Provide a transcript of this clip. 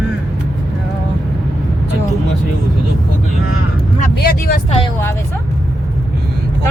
આ ધુમ્મસ એવું છે જો ફોગ. હમણાં 2 દિવસ થાય એવું આવે છે.